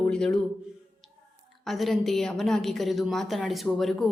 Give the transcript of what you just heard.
ಉಳಿದಳು. ಅದರಂತೆಯೇ ಅವನಾಗಿ ಕರೆದು ಮಾತನಾಡಿಸುವವರೆಗೂ.